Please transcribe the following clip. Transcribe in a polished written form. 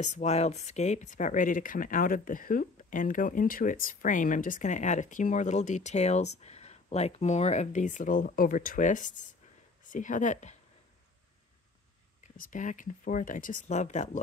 This Wildscape, it's about ready to come out of the hoop and go into its frame. I'm just going to add a few more little details, like more of these little over twists. See how that goes back and forth? I just love that look.